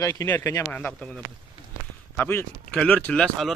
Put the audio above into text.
Kayak gini harganya mantap, teman-teman. Tapi galur jelas alur.